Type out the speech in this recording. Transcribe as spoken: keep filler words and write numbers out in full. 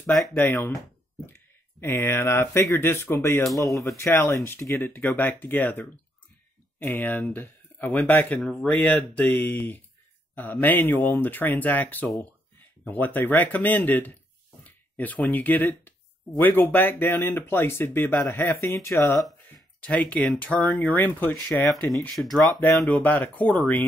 Back down, and I figured this was gonna be a little of a challenge to get it to go back together. And I went back and read the uh, manual on the transaxle, and what they recommended is when you get it wiggle back down into place, it'd be about a half inch up. Take and turn your input shaft, and it should drop down to about a quarter inch.